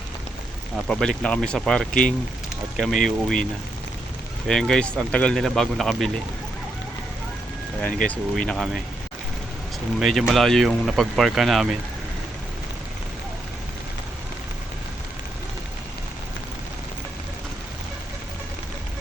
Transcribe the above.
Pabalik na kami sa parking at kami uuwi na. Ayan guys, ang tagal nila bago nakabili. Ayan guys, uuwi na kami. So medyo malayo yung napagparka namin.